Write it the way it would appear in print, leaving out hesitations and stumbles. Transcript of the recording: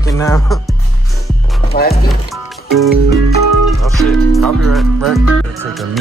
Now. Plastic. Oh shit, copyright, right? Take a